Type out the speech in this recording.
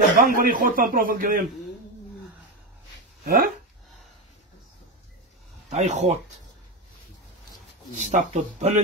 Bang vir die God van Prophet Graham? Hæ? Daai God stap tot binne.